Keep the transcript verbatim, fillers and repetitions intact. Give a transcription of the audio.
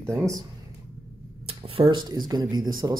Things. First is gonna be this little